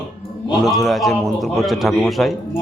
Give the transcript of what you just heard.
উলো ধরে আছে, মন্ত্র পড়ছে ঠাকুরমশাই।